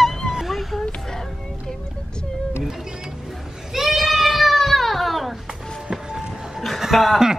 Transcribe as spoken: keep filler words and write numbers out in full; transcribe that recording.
Oh my god, Sammy gave me the chills. Yeah!